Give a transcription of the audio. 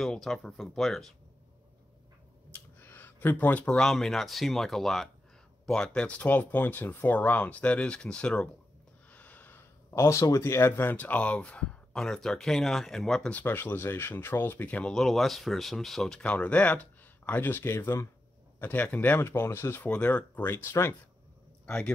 A little tougher for the players. 3 points per round may not seem like a lot, but that's 12 points in 4 rounds. That is considerable. Also, with the advent of Unearthed Arcana and weapon specialization, trolls became a little less fearsome, so to counter that, I just gave them attack and damage bonuses for their great strength. I give